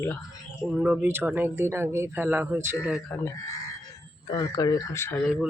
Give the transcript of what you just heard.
কুমড়ো বীজ অনেক দিন আগেই ফেলা হয়েছিল এখানে, তরকারি খসার এগুলো।